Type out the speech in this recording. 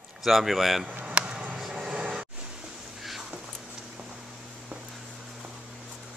Zombieland.